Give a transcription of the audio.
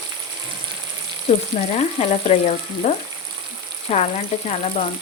చూస్తున్నారా ఎలా ఫ్రై అవుతుందో? చాలా అంటే చాలా బాగుంటుంది.